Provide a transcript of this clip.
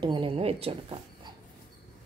ഇങ്ങനെ ഒന്ന് വെച്ച് കൊടുക്കാം.